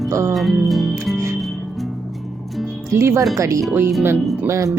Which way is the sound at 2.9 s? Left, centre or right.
Right.